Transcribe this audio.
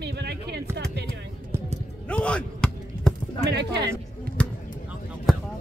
Me, but I can't stop videoing. No one! I mean, I can.